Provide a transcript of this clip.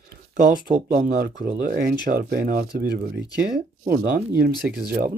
Gauss toplamlar kuralı n çarpı n artı 1 bölü 2. Buradan 28 cevabını.